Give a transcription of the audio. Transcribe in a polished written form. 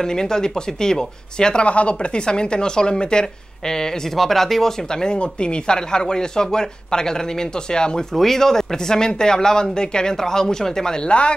Rendimiento del dispositivo. Se ha trabajado precisamente no solo en meter el sistema operativo, sino también en optimizar el hardware y el software para que el rendimiento sea muy fluido. Precisamente hablaban de que habían trabajado mucho en el tema del lag.